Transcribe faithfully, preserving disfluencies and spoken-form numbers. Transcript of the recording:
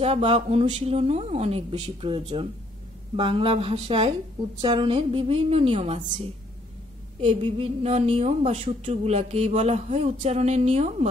বা অনুশীলনও অনেক বেশি প্রয়োজন। বাংলা ভাষায় উচ্চারণের বিভিন্ন নিয়ম আছে। এই বিভিন্ন নিয়ম বা সূত্রগুলাকেই বলা হয় উচ্চারণের নিয়ম।